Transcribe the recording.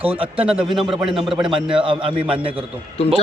कौल अत्यंत विनम्रपणे, नम्रपणे आम्ही मान्य करतो. तुमच्या.